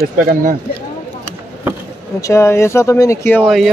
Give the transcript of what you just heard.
इस पे करना। अच्छा, ऐसा तो मैंने किया हुआ है। ये।